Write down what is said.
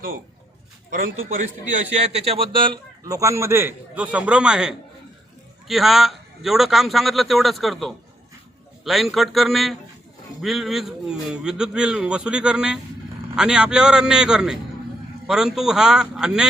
तो परंतु परिस्थिती अशी आहे, त्याच्याबद्दल लोकांमध्ये जो संभ्रम आहे की हा जेवढं काम सांगितलं तेवढंच करतो. लाईन कट करणे, बिल वीज विद्युत बिल वसुली करणे आणि आपल्यावर अन्याय करणे. परंतु हा अन्याय.